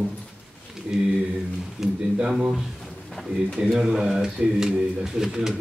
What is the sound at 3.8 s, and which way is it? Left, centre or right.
A man's voice, centre.